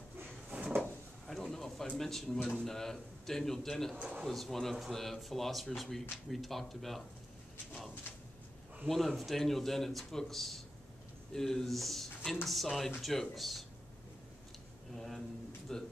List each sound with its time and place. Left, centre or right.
0.5 s drawer open or close: right
1.2 s a sound: centre
2.0 s a man's voice: centre
3.9 s speech: right
4.3 s a man's voice: centre
8.8 s a man's voice: centre
15.0 s a sound: centre
15.7 s a man's voice: centre